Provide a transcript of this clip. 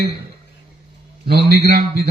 Nandigram.